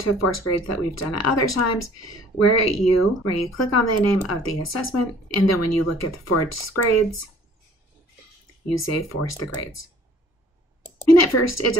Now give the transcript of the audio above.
To force grades that we've done at other times, where you click on the name of the assessment, and then when you look at the force grades, you say force the grades. And at first it